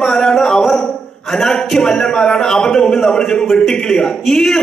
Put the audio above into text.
ആരാണ്? അവർ അനാഖ്യമല്ലന്മാരാണ്. അവരുടെ മുമ്പിൽ നമ്മൾ ചെല്ലും വെട്ടിക്കിളികളാണ്. ഈ